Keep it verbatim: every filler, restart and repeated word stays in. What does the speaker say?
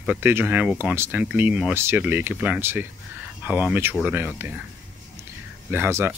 पत्ते जो हैं वो कॉन्स्टेंटली मॉइस्चर लेके प्लांट से हवा में छोड़ रहे होते हैं, लिहाजा।